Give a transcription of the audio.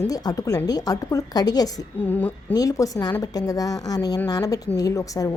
అటుకులండి. అటుకులు కడిగేసి నీళ్ళు పోసి నానబెట్టాం కదా, ఆ నానబెట్టిన నీళ్ళు ఒకసారి.